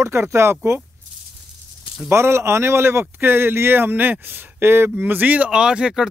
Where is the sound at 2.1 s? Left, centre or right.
Right.